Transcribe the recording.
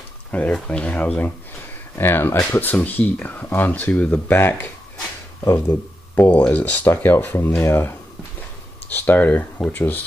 Or the air cleaner housing. And I put some heat onto the back of the bowl as it stuck out from the starter, which was